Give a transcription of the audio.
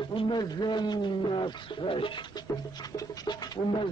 ومازال ما صفاش.